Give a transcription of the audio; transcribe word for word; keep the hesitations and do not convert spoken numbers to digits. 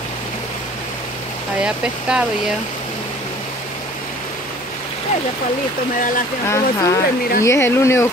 Allá pescado ya. Ese palito me da lástima como sufre, mira. Y es el único.